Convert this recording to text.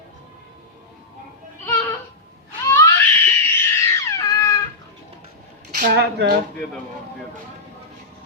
দিয়ে দাও, দিয়ে দাও।